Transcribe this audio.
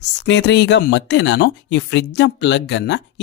ಸ್ನೇಹಿತರೆ, ಈಗ ಮತ್ತೆ ನಾನು ಈ ಫ್ರಿಜ್ನ ಪ್ಲಗ್ ಅನ್ನ ಈ